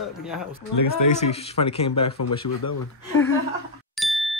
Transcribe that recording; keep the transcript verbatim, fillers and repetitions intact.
Up in your house. Look at Stacy. She finally came back from what she was doing.